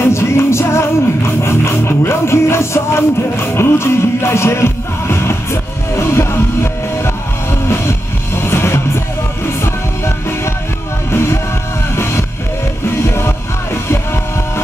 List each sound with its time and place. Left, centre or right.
0.0 s music: left